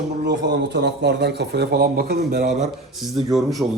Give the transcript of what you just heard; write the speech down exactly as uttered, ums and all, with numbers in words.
Çamurluğu falan o taraflardan kafaya falan bakalım beraber, siz de görmüş olun.